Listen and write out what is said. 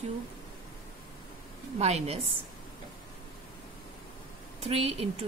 Cube minus 3 into